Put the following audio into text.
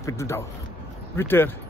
Du daw 8 heures.